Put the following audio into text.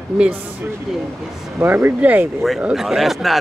Miss Barbara Davis. Wait, no, that's not.